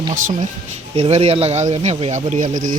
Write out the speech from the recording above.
మస్తు ఉన్నాయి. 20 రియాల కాదు కానీ ఒక 50 రియాలు అయితే.